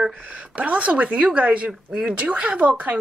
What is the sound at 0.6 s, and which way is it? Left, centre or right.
Speech, right.